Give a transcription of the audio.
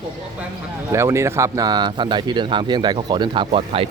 แล้ววันนี้นะครับนะท่านใดที่เดินทางที่ยังใดก็ขอเดินทางปลอดภัย